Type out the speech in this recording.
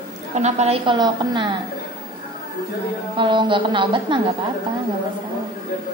Kenapa lagi kalau kena? Kalau nggak kena obat mah nggak apa-apa, nggak masalah.